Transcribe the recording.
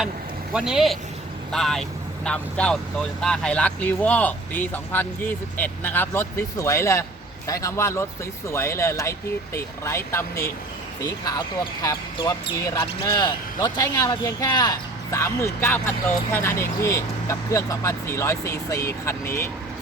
วันนี้ ตายนำเจ้า Toyota Hilux Revo ปี 2021 นะครับ รถสวยๆเลย ใช้คำว่ารถสวยๆเลย ไร้ที่ติไร้ตำหนิ สีขาวตัว cab ตัว Prerunner รถใช้งานมาเพียงแค่ 39,000 โลแค่นั้นเองพี่ กับเครื่อง 2,400 ซีซีคันนี้